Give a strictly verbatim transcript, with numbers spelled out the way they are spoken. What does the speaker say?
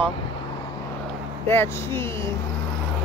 That she.